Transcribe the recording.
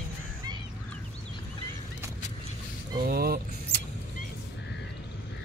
Oh.